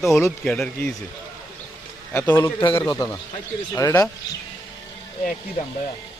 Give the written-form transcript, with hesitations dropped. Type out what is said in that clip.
তো হলুদ কে? এটার কি হয়েছে? এত হলুদ থাকার কথা না। আর এটা একই দাম ভাইয়া।